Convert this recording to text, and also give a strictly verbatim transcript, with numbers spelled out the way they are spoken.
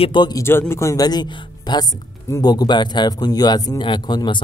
یه باگ ایجاد می‌کنید ولی پس این باگو برطرف کنید یا از این اکانت مثلا.